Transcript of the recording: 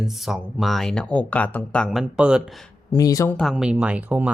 2 ไม้นะโอกาสต่างๆ มันเปิดมีช่องทางใหม่ ๆ เข้ามา